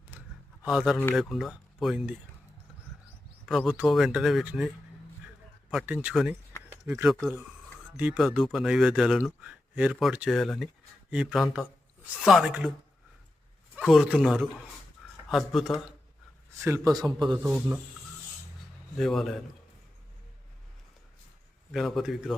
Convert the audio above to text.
ఆదరణ లేకుండా పోయింది. ప్రభుత్వం వెంటనే వీటిని పట్టించుకొని విగ్రహ దీప ధూప నైవేద్యాలను ఏర్పాటు చేయాలని ఈ ప్రాంత స్థానికులు కోరుతున్నారు. అద్భుత శిల్ప సంపదతో ఉన్న దేవాలయాలు, గణపతి విగ్రహాలు.